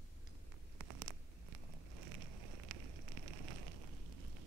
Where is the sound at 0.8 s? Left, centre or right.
Right.